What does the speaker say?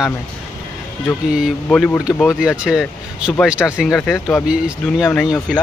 नाम है, जो कि बॉलीवुड के बहुत ही अच्छे सुपरस्टार सिंगर थे, तो अभी इस दुनिया में नहीं है फिलहाल।